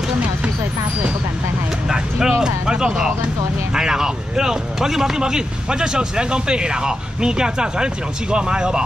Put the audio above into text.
就没有去，所以大叔也不敢带太多。来，今天可能差不多跟昨天。来啦吼，彼个，无要紧，无要紧，无要紧，我这俗是咱讲八个啦吼，物件炸出来，咱一两试看觅好无？